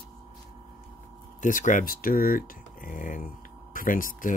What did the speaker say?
This grabs dirt and prevents the